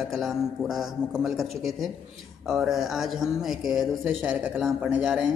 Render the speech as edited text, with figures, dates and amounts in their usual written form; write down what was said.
कलाम पूरा मुकम्मल कर चुके थे और आज हम एक दूसरे शायर का कलाम पढ़ने जा रहे हैं।